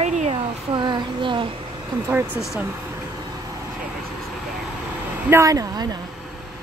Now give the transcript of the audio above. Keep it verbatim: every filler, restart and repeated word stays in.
Radio for the comfort system. No, I know, I know.